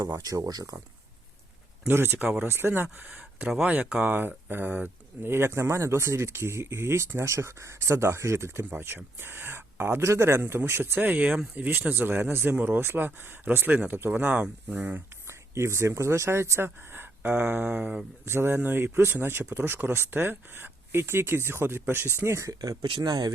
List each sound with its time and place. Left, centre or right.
0.2 s speech: right
1.9 s speech: right
2.1 s speech: right
2.5 s speech: right
14.3 s speech: centre
15.3 s speech: right
18.3 s speech: right
22.6 s speech: right